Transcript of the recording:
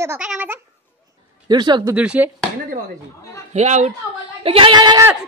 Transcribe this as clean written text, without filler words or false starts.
भाऊ काय कामाचा? 150 लागतो, 150. हे आउट. घ्या, घ्या, घ्या, घ्या.